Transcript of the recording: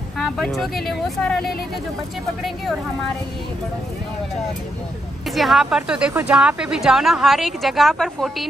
हाँ, बच्चों के लिए वो सारा ले लेते हैं जो बच्चे पकड़ेंगे, और हमारे लिए ये बड़ों के लिए वाला ले लेते हैं। यहाँ पर तो देखो जहाँ पे भी जाओ ना, हर एक जगह पर 14।